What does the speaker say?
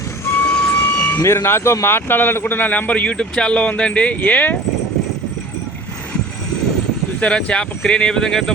మీరు నాతో మాట్లాడాలనుకుంటే నా నెంబర్ యూట్యూబ్ ఛానల్లో ఉందండి. చూసారా చేప క్రేన్ ఏ విధంగా అయితే.